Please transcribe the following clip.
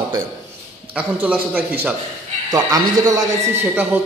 ওঠে। এখন চলে আসা যাক হিসাব। তো আমি যেটা লাগাইছি সেটা হচ্ছে।